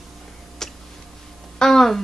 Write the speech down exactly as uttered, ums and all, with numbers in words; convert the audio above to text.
Um.